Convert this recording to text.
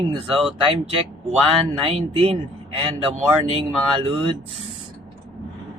So time check, 1:19 in the morning, mga Lods.